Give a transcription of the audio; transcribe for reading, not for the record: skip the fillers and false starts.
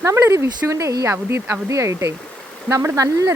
നമ്മളൊരു വിഷുവിന്റെ ഈ അവധിയായിട്ടേ നമ്മൾ നല്ല